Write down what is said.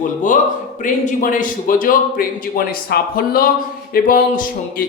বলবো প্রেম জীবনের শুভযোগ, প্রেম জীবনের সাফল্য এবং সঙ্গী।